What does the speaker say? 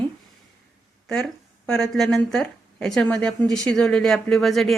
तर परतल्यानंतर याच्यामध्ये आपण जी शिजवलेली आपली वजडी.